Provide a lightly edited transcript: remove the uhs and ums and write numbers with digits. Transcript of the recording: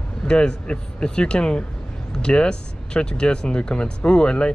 Guys, if you can guess, try to guess in the comments. Oh, I like.